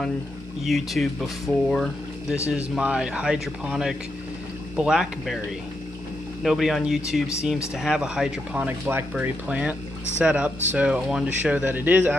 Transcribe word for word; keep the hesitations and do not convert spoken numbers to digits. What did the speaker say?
On YouTube before. This is my hydroponic blackberry. Nobody on YouTube seems to have a hydroponic blackberry plant set up, so I wanted to show that it is.